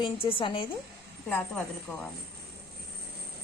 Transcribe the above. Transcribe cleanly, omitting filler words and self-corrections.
Inches అనేది cloth వదులుకోవాలి.